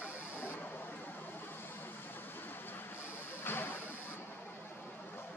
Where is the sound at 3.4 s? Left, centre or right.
Left.